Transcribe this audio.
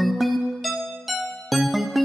(no speech)